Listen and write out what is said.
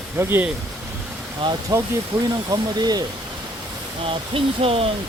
여기 저기 보이는 건물이 펜션.